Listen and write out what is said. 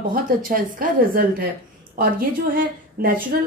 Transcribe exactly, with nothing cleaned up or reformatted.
बहुत अच्छा इसका रिजल्ट है। और ये जो है नेचुरल।